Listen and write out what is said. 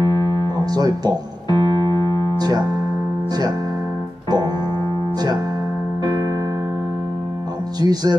哦，所以嘣，恰恰嘣恰，好，G7。